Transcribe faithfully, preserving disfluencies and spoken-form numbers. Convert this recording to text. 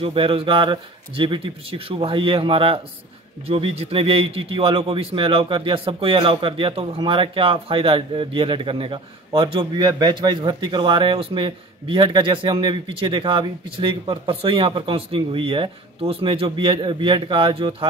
जो बेरोजगार जेबीटी प्रशिक्षु भाई है हमारा, जो भी जितने भी E T T वालों को भी इसमें अलाउ कर दिया, सबको ही अलाउ कर दिया, तो हमारा क्या फ़ायदा है डीएलएड करने का। और जो बैच वाइज भर्ती करवा रहे हैं उसमें बीएड का, जैसे हमने अभी पीछे देखा, अभी पिछले पर परसों ही यहाँ पर काउंसलिंग हुई है, तो उसमें जो बीएड बीएड का जो था।